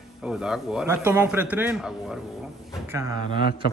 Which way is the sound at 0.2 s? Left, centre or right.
Centre.